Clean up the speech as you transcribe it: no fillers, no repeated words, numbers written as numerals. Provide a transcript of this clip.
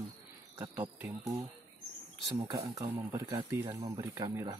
Ke Top Dempo. Semoga Engkau memberkati dan memberi kami rahmat.